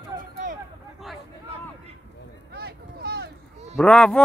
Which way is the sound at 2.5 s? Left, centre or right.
Right.